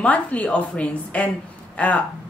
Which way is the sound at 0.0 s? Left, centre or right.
Centre.